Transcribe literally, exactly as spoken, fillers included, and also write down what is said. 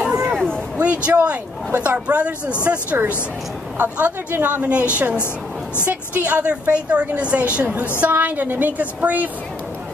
We join with our brothers and sisters of other denominations, sixty other faith organizations who signed an amicus brief.